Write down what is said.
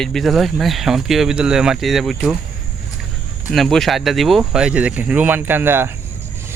বিদ্যালয় মানে আমার প্রিয় বিদ্যালয় মাঠে যাবো, একটু না বসে আড্ডা দিব। এই যে দেখেন রোমান কান্দা।